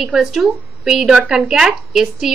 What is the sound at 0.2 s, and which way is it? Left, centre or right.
A woman's voice, centre.